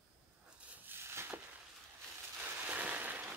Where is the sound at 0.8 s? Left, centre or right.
Right.